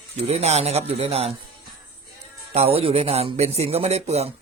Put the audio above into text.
อยู่ได้นานนะครับ อยู่ได้นาน เตาก็อยู่ได้นาน เบนซินก็ไม่ได้เปลือง